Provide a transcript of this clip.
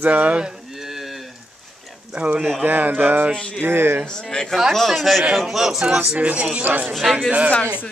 Dog. Yeah. Holding it down, dog. Yeah. Hey, come close. Hey, come close. He wants to talk some shit.